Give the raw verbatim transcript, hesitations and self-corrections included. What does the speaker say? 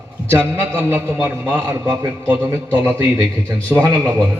জান্নাত আল্লাহ তোমার মা আর বাপের কদমের তলাতেই রেখেছেন। সুবহানাল্লাহ বলেন।